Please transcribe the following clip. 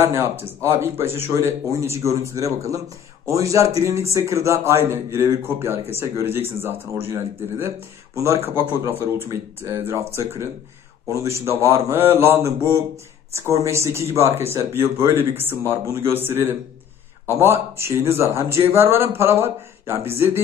Ne yapacağız? Abi ilk başta şöyle oyun içi görüntülere bakalım. Oyuncular Dream League Soccer'dan aynı birebir kopya arkadaşlar. Göreceksiniz zaten orijinallikleri de. Bunlar kapak fotoğrafları Ultimate Draft Soccer'ın. Onun dışında var mı? London bu Score Match'teki gibi arkadaşlar. Böyle bir kısım var. Bunu gösterelim. Ama şeyiniz var. Hem cevher var hem para var. Yani bizde de